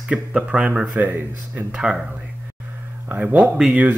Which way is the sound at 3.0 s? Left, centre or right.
Right.